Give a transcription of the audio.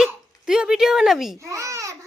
তুইও ভিডিও বানাবি? হ্যাঁ।